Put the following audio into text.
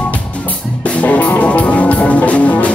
(no speech)